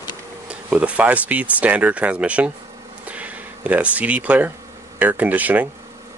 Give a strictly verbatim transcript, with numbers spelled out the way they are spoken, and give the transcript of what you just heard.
With a five-speed standard transmission. It has C D player, air conditioning,